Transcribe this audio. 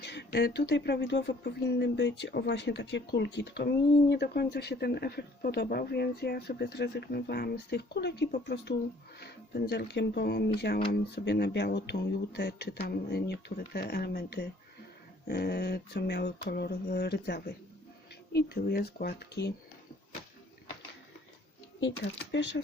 Tutaj prawidłowo powinny być o właśnie takie kulki, tylko mi nie do końca się ten efekt podobał, więc ja sobie zrezygnowałam z tych kulek i po prostu pędzelkiem pomiziałam sobie na biało tą jutę, czy tam niektóre te elementy, co miały kolor rdzawy. I tył jest gładki. I tak, pierwsza